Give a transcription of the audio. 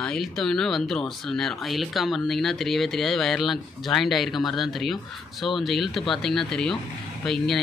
இழுத்தோன்னா வந்துடும். ஒரு சில நேரம் இழுக்காமல் இருந்தீங்கன்னா தெரியவே தெரியாது, வயர்லாம் ஜாயிண்ட் ஆகிருக்க மாதிரி தான் தெரியும். ஸோ கொஞ்சம் இழுத்து பார்த்தீங்கன்னா தெரியும். இப்போ இங்கே.